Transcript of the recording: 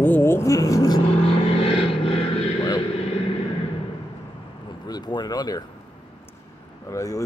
Wow. I'm really pouring it on there. I